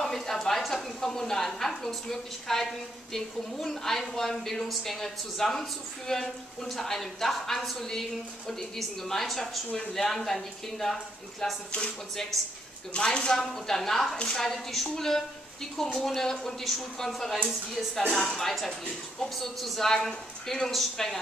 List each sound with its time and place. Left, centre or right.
0.0 s a woman's voice: centre
12.9 s a woman's voice: centre
14.1 s a woman's voice: centre
14.4 s a woman's voice: centre